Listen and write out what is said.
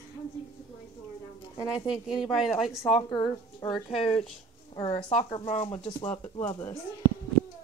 And I think anybody that likes soccer or a coach or a soccer mom would just love this.